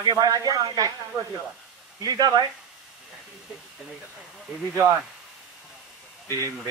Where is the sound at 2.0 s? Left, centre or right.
Right.